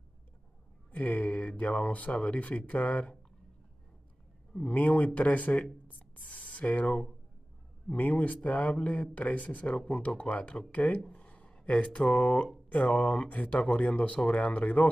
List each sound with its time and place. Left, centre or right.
0.9 s speech: left
4.6 s speech: left
5.9 s a sound: left
7.9 s speech: left